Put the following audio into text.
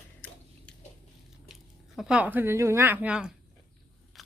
พ่อคือจะอยู่ง่ายพี่น้อง